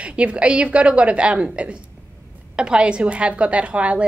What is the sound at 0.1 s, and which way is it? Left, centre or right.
A woman's voice, right.